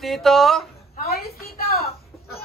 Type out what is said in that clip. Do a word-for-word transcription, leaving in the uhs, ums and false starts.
Tito? How old is Tito?